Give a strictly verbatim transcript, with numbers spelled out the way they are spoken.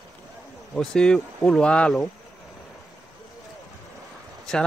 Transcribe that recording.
Osi ulwalo.